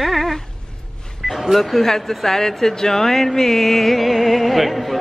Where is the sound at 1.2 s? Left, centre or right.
Centre.